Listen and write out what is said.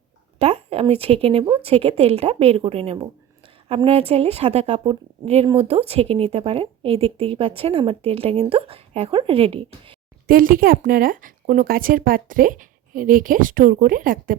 আমি ছেঁকে নেব, ছেঁকে তেলটা বের করে নেব। আপনারা চাইলে সাদা কাপড়ের মধ্যেও ছেঁকে নিতে পারেন। এই দেখতেই পাচ্ছেন আমার তেলটা কিন্তু এখন রেডি। তেলটিকে আপনারা কোনো কাচের পাত্রে রেখে স্টোর করে রাখতে।